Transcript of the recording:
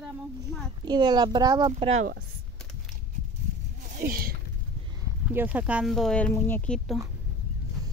Y de las bravas, bravas. Yo sacando el muñequito.